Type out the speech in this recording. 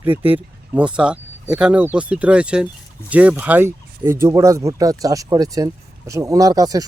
আকৃতির মোচা। এখানে উপস্থিত রয়েছেন যে ভাই এই যুবরাজ ভুট্টা চাষ করেছেন, আসলে ওনার কাছে।